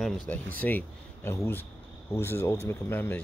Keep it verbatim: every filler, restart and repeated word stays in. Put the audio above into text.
That he say, and who's who's his ultimate commandment?